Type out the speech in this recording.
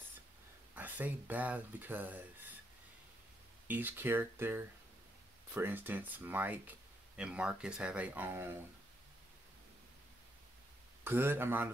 I say balance because each character, for instance, Mike and Marcus, have their own good amount of